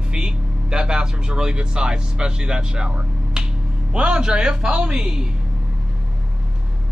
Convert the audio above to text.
Feet. That bathroom's a really good size, especially that shower. Well, Andrea, follow me.